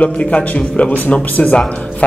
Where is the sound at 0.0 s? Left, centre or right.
Left.